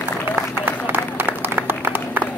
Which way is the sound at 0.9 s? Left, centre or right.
Right.